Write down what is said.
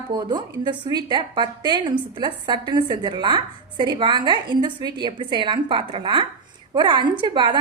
போதும், இந்த ஸ்வீட்டை 10 நிமிஷத்தில் சட்டுன்னு செஞ்சிடலாம். சரி வாங்க, இந்த ஸ்வீட் எப்படி செய்யலாம்னு பார்த்துடலாம். ஒரு 5 பாதாம்.